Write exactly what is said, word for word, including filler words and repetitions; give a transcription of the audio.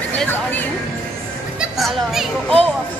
Here's Uncle. Hello, Uncle. Oh.